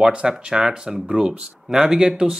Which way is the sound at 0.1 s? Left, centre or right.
Right.